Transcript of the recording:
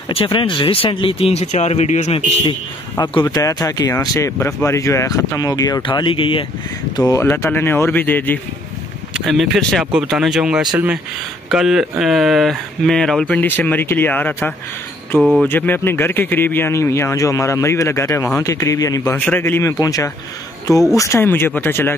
अच्छा friends, recently 3 से 4 videos में पिछली आपको बताया था कि यहाँ से बर्फ़बारी जो है ख़त्म हो गई है, उठा ली गई है, तो अल्लाह ताला ने और भी दे दी। मैं फिर से आपको बताना चाहूँगा, असल में कल मैं रावलपिंडी से मरी के लिए आ रहा था, तो जब मैं अपने घर के करीब यानी यहाँ जो हमारा मरी वाला घर है वहाँ के करीब यानी बांसरा गली में पहुँचा, तो उस टाइम मुझे पता चला।